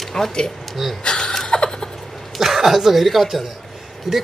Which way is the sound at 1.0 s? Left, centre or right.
Centre.